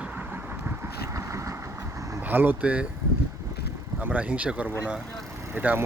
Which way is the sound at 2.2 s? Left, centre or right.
Right.